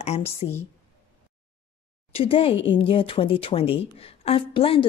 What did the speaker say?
MC. Today in year 2020, I've blended